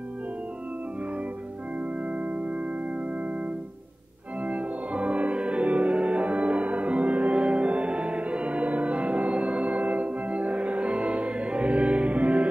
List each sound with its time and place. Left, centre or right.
1.8 s music: right
4.4 s music: right